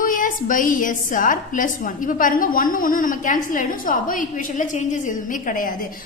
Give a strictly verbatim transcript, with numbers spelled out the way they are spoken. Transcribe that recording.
S by S R plus one. இப்போ பாருங்க, ஒன்னு ஒன்று நம்ம கேன்சல் ஆயிடும். ஸோ அபோவ் ஈக்குவேஷன்ல சேஞ்சஸ் எதுவுமே கிடையாது.